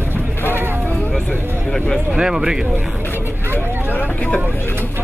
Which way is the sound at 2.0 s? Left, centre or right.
Centre.